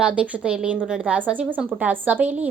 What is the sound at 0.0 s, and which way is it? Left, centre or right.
A woman's voice, right.